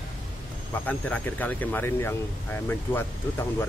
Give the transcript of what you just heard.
Bahkan terakhir kali kemarin yang mencuat itu tahun